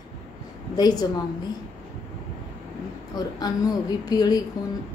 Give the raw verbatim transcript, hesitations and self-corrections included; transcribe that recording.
दही जमाऊंगी। और अन्नू होगी पीली खून।